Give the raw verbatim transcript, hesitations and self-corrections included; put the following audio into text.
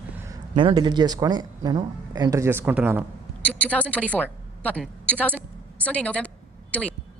నేను డిలీట్ చేసుకొని నేను ఎంటర్ చేసుకుంటున్నాను. Two- twenty twenty-four. Button. two thousand. Sunday, November. Delete.